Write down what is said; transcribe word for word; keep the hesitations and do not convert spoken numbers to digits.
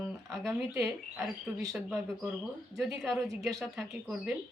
আগামীতে আর একটু বিশদভাবে করব। যদি কারো জিজ্ঞাসা থাকে করবেন।